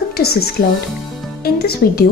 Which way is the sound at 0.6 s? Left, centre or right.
Left.